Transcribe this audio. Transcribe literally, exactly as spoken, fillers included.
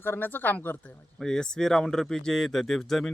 करण्याचं काम करतंय. म्हणजे S V round P जे येतं ते जमीन.